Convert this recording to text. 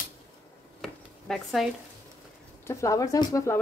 Back side जो flowers हैं उसमें फ्लावर।